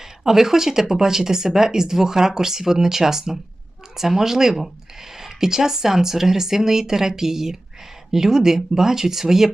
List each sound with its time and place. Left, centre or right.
0.0 s speech: centre